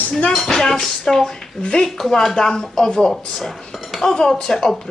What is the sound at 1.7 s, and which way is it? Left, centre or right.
Speech, left.